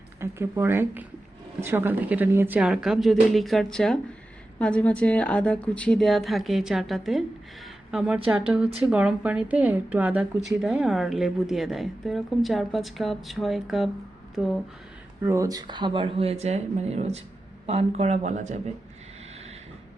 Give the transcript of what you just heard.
একের পর এক সকাল থেকে এটা নিয়ে 4 কাপ, যদিও লিকার চা, মাঝে মাঝে আদা কুচি দেয়া থাকে এই চাটাতে। আমার চাটা হচ্ছে গরম পানিতে একটু আদা কুচি দেয় আর লেবু দিয়ে দেয়। তো এরকম 4-5 কাপ 6 কাপ তো রোজ খাবার হয়ে যায়, মানে রোজ পান করা বলা যাবে।